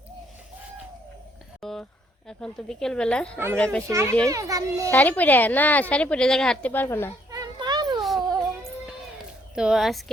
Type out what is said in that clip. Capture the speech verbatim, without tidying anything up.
তো এখন তো বিকেলবেলা, আমরা পাশে রেডি হই। শাড়ি পরে না, শাড়ি পরে জায়গায় হাঁটতে পারবো না। তো আজকে।